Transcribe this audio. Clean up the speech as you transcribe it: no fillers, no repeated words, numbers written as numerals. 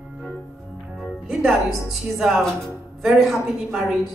Linda, she's very happily married.